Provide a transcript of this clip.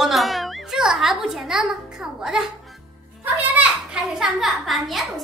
呢？这还不简单吗？看我的！同学们，开始上课，把粘土。